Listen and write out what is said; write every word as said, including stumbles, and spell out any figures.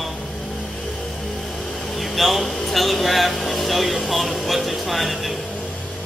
You don't telegraph or show your opponent what you're trying to do.